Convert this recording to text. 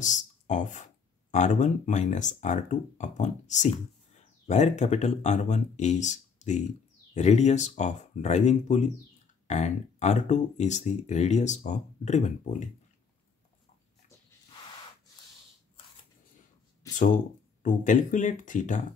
Of R1 minus R2 upon C, where capital R1 is the radius of driving pulley and R2 is the radius of driven pulley. So to calculate theta,